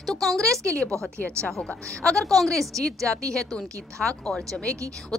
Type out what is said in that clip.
तो कांग्रेस के लिए बहुत ही अच्छा होगा। अगर कांग्रेस जीत जाती है तो उनकी धाक और जमेगी।